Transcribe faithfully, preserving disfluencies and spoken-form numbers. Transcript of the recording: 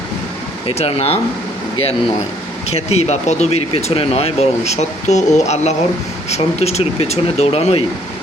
এটার নাম জ্ঞান নয়। খ্যাতি বা পদবীর পেছনে নয়, বরং সত্য ও আল্লাহর সন্তুষ্টির পেছনে দৌড়ানোই।